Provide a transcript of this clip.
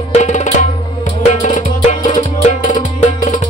(no speech)